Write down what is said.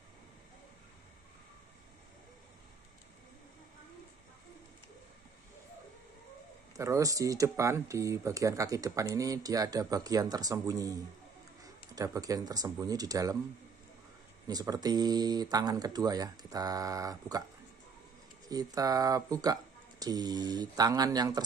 Terus di depan, di bagian kaki depan ini dia ada bagian tersembunyi. Ada bagian tersembunyi di dalam. Ini seperti tangan kedua ya. Kita buka. Kita buka di tangan yang